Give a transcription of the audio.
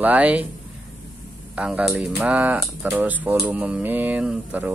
Mulai angka 5, terus volume min, terus.